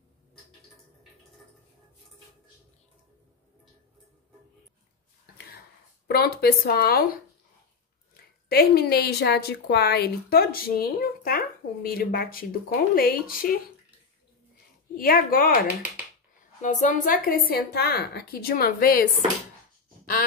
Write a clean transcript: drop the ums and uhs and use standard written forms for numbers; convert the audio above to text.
Pronto, pessoal. Terminei já de coar ele todinho, tá? O milho batido com leite. E agora, nós vamos acrescentar aqui de uma vez a